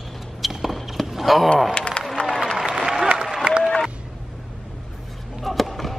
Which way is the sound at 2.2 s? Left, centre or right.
Left.